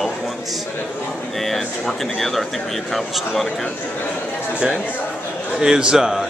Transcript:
Old ones, and working together, I think we accomplished a lot of good. Okay. Is